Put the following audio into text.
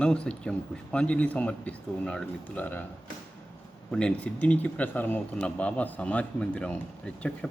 సత్యం పుష్పాంజలి సమర్పిస్తూ ఉన్నాడు మిత్రులారా. ఇప్పుడు నేను సిద్ధి నుంచి ప్రసారమవుతున్న బాబా సమాధి మందిరం ప్రత్యక్ష.